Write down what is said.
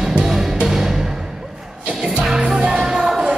If I could have my way.